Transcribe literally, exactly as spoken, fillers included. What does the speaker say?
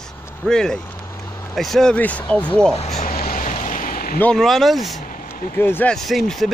Really? A service of what? Non-runners? Because that seems to be.